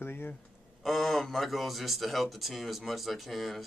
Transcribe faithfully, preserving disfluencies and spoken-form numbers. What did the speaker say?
For the year? Um, my goal is just to help the team as much as I can.